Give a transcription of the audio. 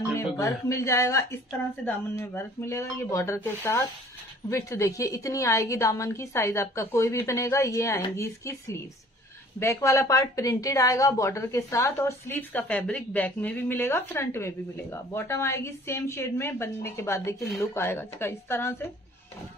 में वर्क मिल जाएगा, इस तरह से दामन में वर्क मिलेगा। ये बॉर्डर के साथ विड्थ देखिए इतनी आएगी दामन की, साइज आपका कोई भी बनेगा। ये आएंगी इसकी स्लीव्स, बैक वाला पार्ट प्रिंटेड आएगा बॉर्डर के साथ और स्लीव्स का फैब्रिक बैक में भी मिलेगा, फ्रंट में भी मिलेगा। बॉटम आएगी सेम शेड में, बनने के बाद देखिए लुक आएगा इसका इस तरह से।